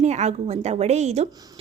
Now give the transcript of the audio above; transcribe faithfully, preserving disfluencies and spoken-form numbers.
ಆಗುವಂಥ ವಡೆ ಇದು.